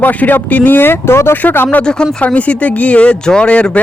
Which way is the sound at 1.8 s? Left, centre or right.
Centre.